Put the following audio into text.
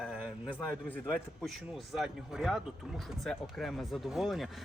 Не знаю, друзі, давайте почну з заднього ряду, тому що це окреме задоволення.